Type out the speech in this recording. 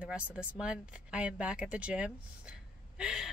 The rest of this month, I am back at the gym.